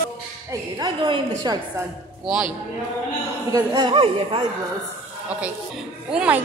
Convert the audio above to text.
Hey, you're not going in the shark, son. Why? Because your eyebrows. Okay. Oh my.